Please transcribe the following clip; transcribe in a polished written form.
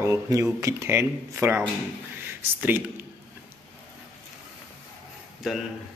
New kitten from street. Then.